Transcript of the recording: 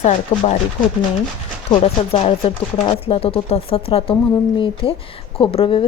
सारखं बारीक होत नाही. थोडासा जाडसर तुकडा असला तर तो तसाच राहतो, म्हणून मी इथे खोबरं व्यवस्थित.